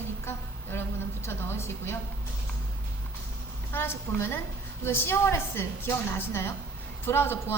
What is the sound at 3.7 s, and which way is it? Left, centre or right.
A woman's voice, left.